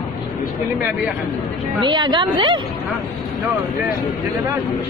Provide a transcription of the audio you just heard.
יש לי 100 ביחד. 100 גם זה? לא, זה לבד.